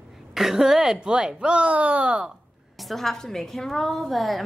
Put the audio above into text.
Good boy, roll! I still have to make him roll, but I'm